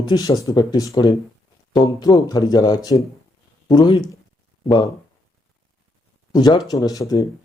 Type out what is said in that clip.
জ্যোতিষশাস্ত্র প্র্যাকটিস করেন, তন্ত্রধারী যারা আছেন, পুরোহিত বা পূজার্চনার সাথে।